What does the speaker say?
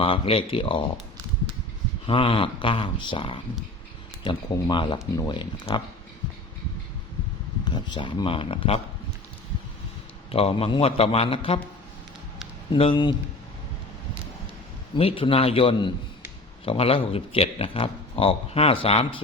มาเลขที่ออก 593 ยังคงมาหลักหน่วยนะครับ ครับ3มานะครับ ต่อมางวดต่อมานะครับ 1 มิถุนายน 2567 นะครับ ออก